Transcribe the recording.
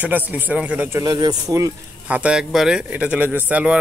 সেটা স্লিভসের অংশটা চলে আসবে ফুল হাতা একবারে। এটা চলে আসবে সালোয়ার।